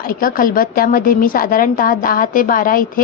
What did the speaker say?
एका खलबत्त्यामध्ये मी साधारणतः 10 ते 12 इथे.